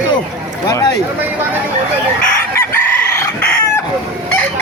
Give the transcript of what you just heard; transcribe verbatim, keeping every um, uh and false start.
One eye.